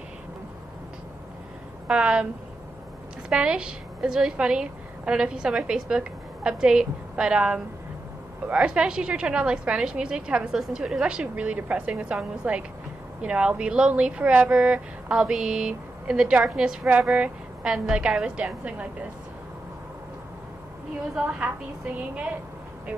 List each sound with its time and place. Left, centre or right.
1.9 s speech: centre
3.3 s a woman's voice: centre
21.1 s speech: centre